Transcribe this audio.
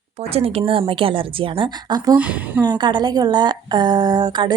പോച്ച നിൽക്കുന്നത് അമ്മയ്ക്ക് അലർജിയാണ്. അപ്പോൾ കടലയ്ക്കുള്ള കടുക്.